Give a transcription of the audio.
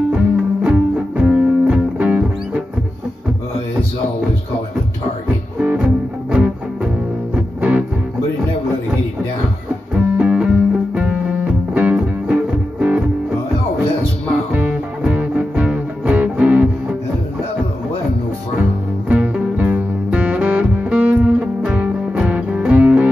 It's always called him a target, but he never let it get him down. He always had a smile, and there never wasn't no frown.